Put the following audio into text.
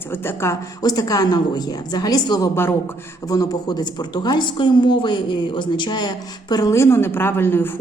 Ось така аналогія. Взагалі слово барок, воно походить з португальської мови і означає перлину неправильної форми.